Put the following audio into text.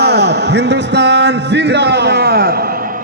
हिंदुस्तान जिंदाबाद।